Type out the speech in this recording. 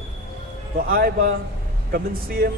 To ai ba ka mynsiem.